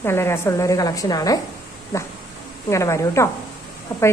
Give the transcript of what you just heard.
നല്ല രസമുള്ളൊരു കളക്ഷനാണ്. ഇതാ ഇങ്ങനെ വരും കേട്ടോ. അപ്പോൾ.